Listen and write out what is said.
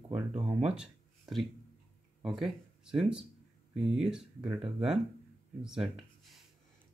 Equal to how much? 3. Okay, since p is greater than z.